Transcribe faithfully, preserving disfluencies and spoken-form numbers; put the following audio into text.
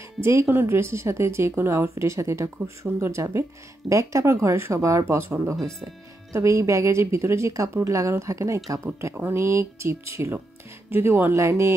যেই কোনো ড্রেসের সাথে, যে কোনো আউটফিটের সাথে এটা খুব সুন্দর যাবে। ব্যাগটা আমার ঘরের সবার পছন্দ হয়েছে। তবে এই ব্যাগের যে ভিতরে যে কাপড় লাগানো থাকে না, এই কাপড়টা অনেক চিপ ছিল। যদি অনলাইনে।